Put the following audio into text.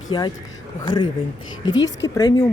5 гривень. Львівський преміум.